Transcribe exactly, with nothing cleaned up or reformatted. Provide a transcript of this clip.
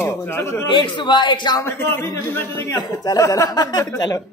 एक सुबह एक शाम। चलो चलो चलो।